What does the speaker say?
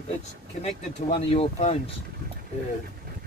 It's connected to one of your phones. Yeah.